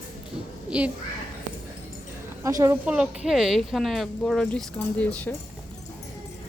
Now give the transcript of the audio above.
ঈদ আসার উপলক্ষে এখানে বড় ডিসকাউন্ট দিয়েছে।